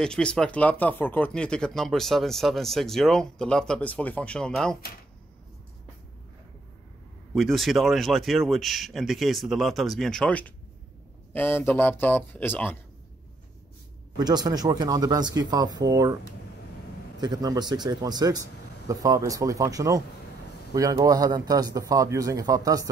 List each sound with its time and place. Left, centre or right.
0.0 s speech: centre
7.3 s speech: centre
14.1 s speech: centre
17.2 s speech: centre